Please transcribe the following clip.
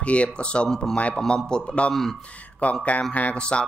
ភាពក៏សូមប្រម៉ែប្រមុំពុតផ្ដុំកងការមហាកុសល។